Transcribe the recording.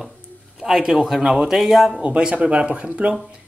Hay que coger una botella, os vais a preparar, por ejemplo,